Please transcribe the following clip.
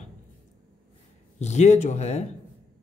ये जो है।